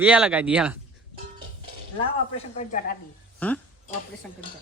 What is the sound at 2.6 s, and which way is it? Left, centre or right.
Speech, left.